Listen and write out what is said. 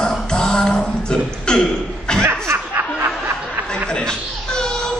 Big finish.